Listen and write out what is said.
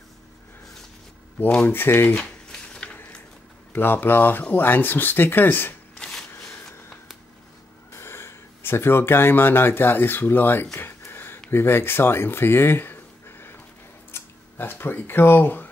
Warranty, blah blah. Oh, and some stickers. So if you're a gamer, no doubt this will be very exciting for you. That's pretty cool.